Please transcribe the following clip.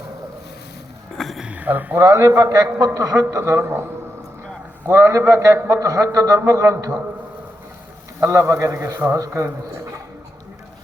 আর কোরআনে পাক একমাত্র সত্য ধর্ম, কোরআনে পাক একমাত্র সত্য ধর্মগ্রন্থ। আল্লাহ পাক এটাকে সহজ করে দিচ্ছে।